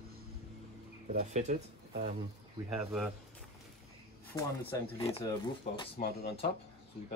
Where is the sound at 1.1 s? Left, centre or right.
Right.